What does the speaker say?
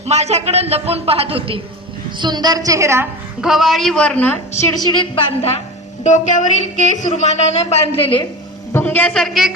माझ्याकडे लपून पाहत होती. सुंदर चेहरा, घवाळी वर्ण, शिडशिडीत बांधा, डोक्यावरील केस रुमालानं बांधलेले, भुंग्यासारखे.